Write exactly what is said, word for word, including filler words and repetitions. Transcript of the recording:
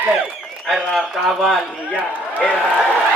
காவாலியா.